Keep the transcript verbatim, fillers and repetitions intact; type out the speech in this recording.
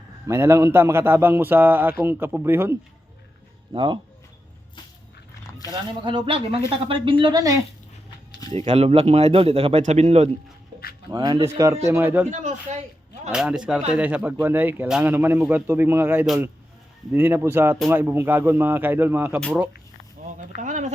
May na lang unta makatabang mo sa akong kapobrehon. No? Tara na maghaloblag, di man kita kapalit binlod ani. Di ka lublak mga idol, di ta kapalit sa binlod. Wala ang diskarte mga idol. Ginamos kay Wala ang diskarte dai sa pagkuan dai. Kailangan human mo tubig mga ka-idol. Dinhi na po sa tunga ibubungkagon mga ka-idol, mga kaburo. Oh, kay butangan na.